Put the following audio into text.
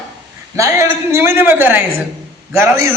नाही येत, निम निम करायचं घरात.